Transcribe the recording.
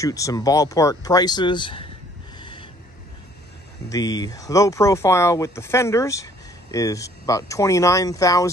Shoot some ballpark prices. The low profile with the fenders is about $29,000.